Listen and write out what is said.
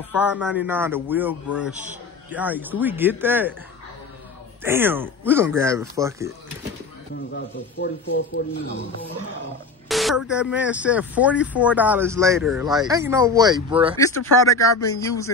$5.99 the wheel brush. Yikes, do we get that? Damn, we gonna grab it, fuck it. Comes out to $44.49. Heard that man said $44 later. Like, ain't no way, bruh. This the product I've been using.